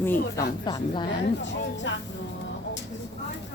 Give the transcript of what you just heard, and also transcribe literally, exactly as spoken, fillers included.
มีอีกสองสามร้าน